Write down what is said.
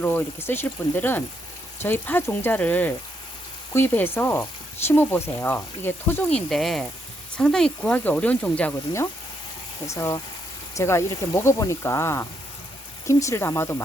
이렇게 쓰실 분들은 저희 파 종자를 구입해서 심어 보세요. 이게 토종인데 상당히 구하기 어려운 종자거든요. 그래서 제가 이렇게 먹어보니까 김치를 담아도.